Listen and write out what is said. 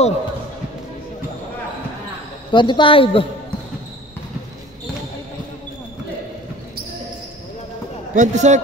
25. 20 seconds.